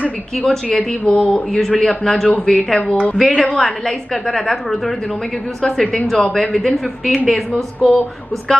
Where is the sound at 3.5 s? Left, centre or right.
Centre.